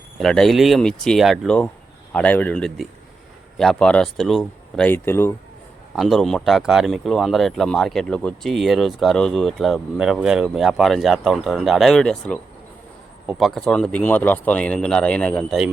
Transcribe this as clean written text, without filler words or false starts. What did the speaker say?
ఇలా డైలీగా మిర్చి యార్డ్లో హడావిడి ఉండిద్ది. వ్యాపారస్తులు, రైతులు అందరూ, ముఠా కార్మికులు అందరూ ఇట్లా మార్కెట్లోకి వచ్చి ఏ రోజుకి ఆ రోజు ఇట్లా మిరపకాయలు వ్యాపారం చేస్తూ ఉంటారండి. హడావిడి అసలు. ఓ పక్క చూడండి, దిగుమతులు వస్తున్నాయి. 8:30 అయినా కానీ టైం.